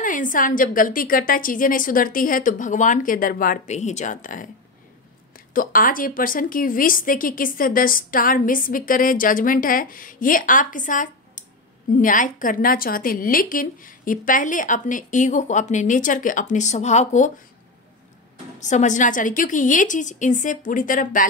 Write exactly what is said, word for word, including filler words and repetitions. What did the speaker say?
ना, इंसान जब गलती करता है, चीजें नहीं सुधरती है तो भगवान के दरबार पे ही जाता है। तो आज ये पर्सन की विश देखिए किस तरह the star miss भी कर रहे हैं, जजमेंट है, ये आपके साथ न्याय करना चाहते हैं, लेकिन ये पहले अपने ईगो को, अपने नेचर के, अपने स्वभाव को समझना चाहिए, क्योंकि ये चीज इनसे पूरी तरह बैलेंस।